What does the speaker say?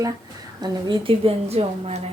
અને વિધિબેન જો અમારે.